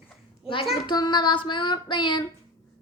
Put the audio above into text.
Like butonuna basmayı unutmayın.